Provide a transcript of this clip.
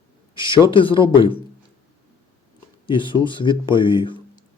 Що ти зробив? Ісус відповів.